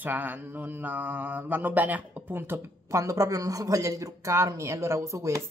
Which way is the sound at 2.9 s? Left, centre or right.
Right.